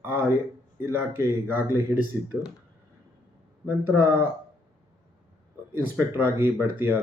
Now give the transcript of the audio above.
ಆ ಇಲಾಖೆ ಈಗಾಗಲೇ ಹಿಡಿಸಿತ್ತು. ನಂತರ ಇನ್ಸ್ಪೆಕ್ಟ್ರಾಗಿ ಬಡ್ತಿಯಾದ.